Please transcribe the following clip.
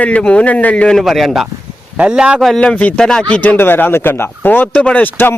മൂന്നെണ്ണല്ലോ എന്ന് പറയണ്ട. എല്ലാ കൊല്ലം ഫിത്തനാക്കിയിട്ടുണ്ട് വരാൻ നിൽക്കണ്ട. പോത്ത് ഇവിടെ ഇഷ്ടം.